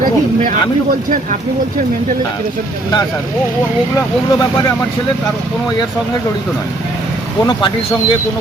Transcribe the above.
আপনি বলছেন মেন্টালি। না স্যার, ওগুলো ব্যাপারে আমার ছেলে কারো কোনো এর সঙ্গে জড়িত নয়, কোনো পার্টির সঙ্গে কোনো।